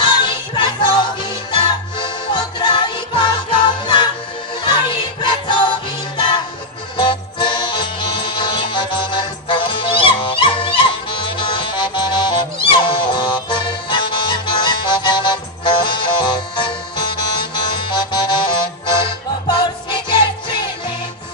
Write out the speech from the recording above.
I pracowita, mądra i pogodna, no i pracowita. Bo polskie dziewczyny.